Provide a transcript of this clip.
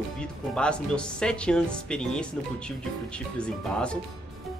Com base nos meus 7 anos de experiência no cultivo de frutíferas em vaso.